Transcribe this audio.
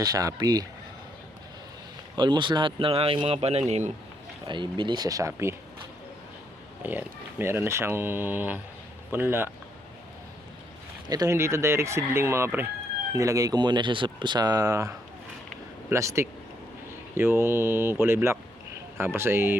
Shopee. Almost lahat ng aking mga pananim ay bili sa Shopee. Ayan, meron na siyang punla. Ito hindi ito direct seedling mga pre. Nilagay ko muna siya sa plastic, yung kulay black. Tapos ay